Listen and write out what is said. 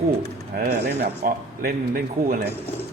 เออ เล่นแบบเล่นเล่นคู่กันเลย